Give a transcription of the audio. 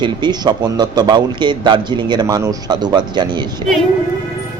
শিল্পী স্বপন দত্ত বাউলকে দার্জিলিংয়ের মানুষ সাধুবাদ জানিয়েছে।